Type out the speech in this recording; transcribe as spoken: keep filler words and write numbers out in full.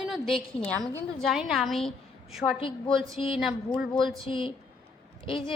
দেখিনি, আমি কিন্তু জানি না আমি সঠিক বলছি না ভুল বলছি। এই যে।